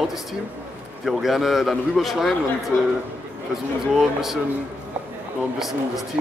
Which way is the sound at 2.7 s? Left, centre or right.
Left.